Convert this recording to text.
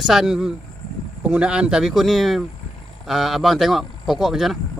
Kesan penggunaan Tabikun ni, abang tengok pokok macam mana?